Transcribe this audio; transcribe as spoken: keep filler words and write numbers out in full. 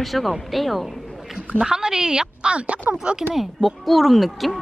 수가 없대요. 근데 하늘이 약간 약간 뿌옇긴 해. 먹구름 느낌?